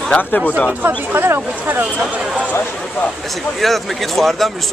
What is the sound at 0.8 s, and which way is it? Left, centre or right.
Speech, right.